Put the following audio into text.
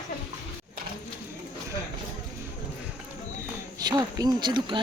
शॉपिंगचे दुकान.